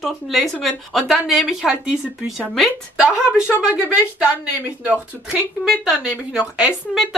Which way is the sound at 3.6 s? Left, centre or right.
Centre.